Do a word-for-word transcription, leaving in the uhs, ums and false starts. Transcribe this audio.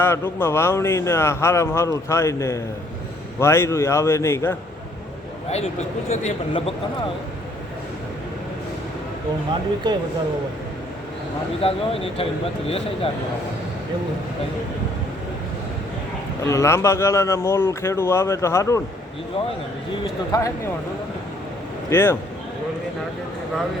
આ ટૂંકમાં વાવણી ને સારામાં સારું થાય ને વાયરું આવે નહીં કા? વાયરું પછી કુદરતી છે, પણ લગભગ તો ના આવે. તો માંડવી કઈ વધારે વવાય? માંડવી તો હોય ને અઠાવીસ બત્રીસ એસી હજાર. એવું? એટલે લાંબા ગાળાના મોલ ખેડૂ આવે તો સારું ને. એ જો આવે ને, બીજી વીસ તો થાય જ નહીં, વાંધો નહીં. એમ. બાવીસ.